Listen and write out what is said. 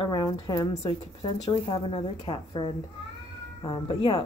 around him, so he could potentially have another cat friend. But yeah,